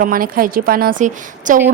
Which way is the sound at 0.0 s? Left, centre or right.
Right.